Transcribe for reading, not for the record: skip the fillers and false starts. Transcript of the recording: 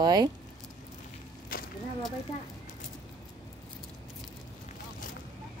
Oy. Bye-bye.